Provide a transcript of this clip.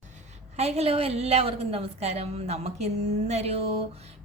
Hi hello എല്ലാവർക്കും നമസ്കാരം. നമുക്കിന്നൊരു